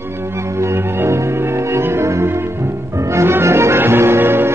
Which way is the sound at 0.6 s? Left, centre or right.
Right.